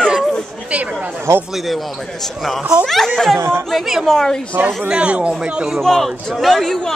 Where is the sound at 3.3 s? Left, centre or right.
Right.